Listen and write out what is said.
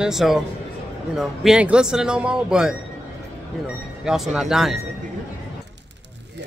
So, you know, we ain't glistening no more, but, you know, we also not dying.